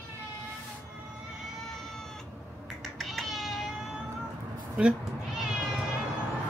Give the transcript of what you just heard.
おいで。